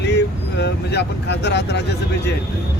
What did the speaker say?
म्हणजे आपण खासदार आहात राज्यसभेचे.